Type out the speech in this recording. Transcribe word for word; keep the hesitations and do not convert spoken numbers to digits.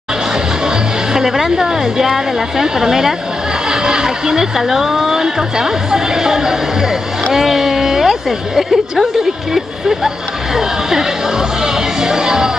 Celebrando el Día de las Enfermeras aquí en el salón, ¿cómo se llama? Eh, ese, Jungle Kids.